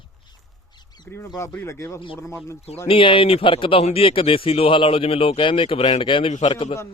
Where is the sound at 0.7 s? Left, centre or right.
Left.